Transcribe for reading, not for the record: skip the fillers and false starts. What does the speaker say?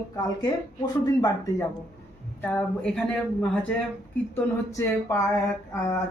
কালকে পরশু দিন বাড়িতে যাব। তা এখানে হচ্ছে কীর্তন হচ্ছে।